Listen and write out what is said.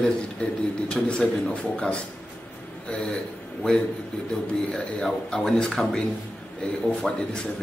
As the 27th of August, where there will be a awareness campaign of Ward 87.